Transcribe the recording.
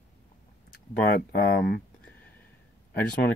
But I just want to